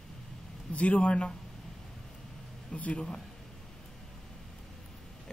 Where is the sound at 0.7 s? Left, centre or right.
Left.